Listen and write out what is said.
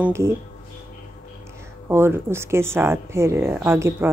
और उसके साथ फिर आगे।